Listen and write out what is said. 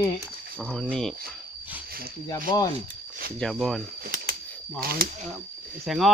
Mahoni. Jati jabon. Jabon. Mahoni sengon.